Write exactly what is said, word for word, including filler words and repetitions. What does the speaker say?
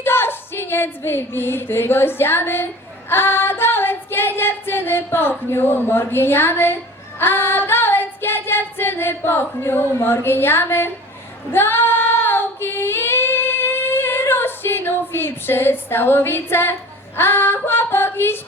Gościniec wybity goździami, a gołęckie dziewczyny po pniu morginiami, a gołęckie dziewczyny po pniu morginiami. Gołki Rusinów i Przystałowice, a chłopoki.